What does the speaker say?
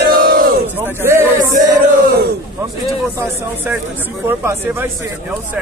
Terceiro! Vamos pedir votação, certo? Se for pra ser, vai ser. É o certo.